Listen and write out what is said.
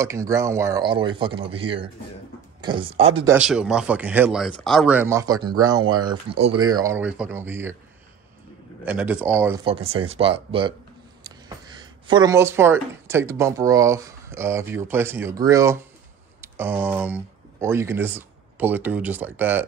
Fucking ground wire all the way fucking over here. Yeah. Cause I did that shit with my fucking headlights. I ran my fucking ground wire from over there all the way fucking over here. And that is all in the fucking same spot. But for the most part, take the bumper off. If you're replacing your grill, or you can just pull it through just like that.